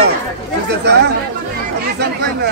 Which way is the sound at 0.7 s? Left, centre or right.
Right.